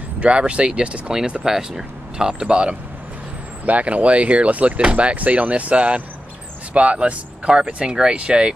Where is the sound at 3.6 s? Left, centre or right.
Right.